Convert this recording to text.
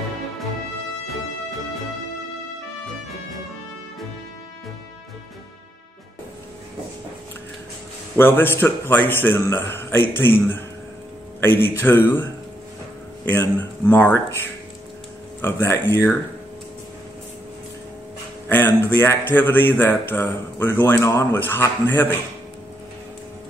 Well, this took place in 1882, in March of that year. And the activity that was going on was hot and heavy.